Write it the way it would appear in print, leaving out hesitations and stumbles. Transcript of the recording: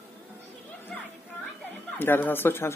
11,766।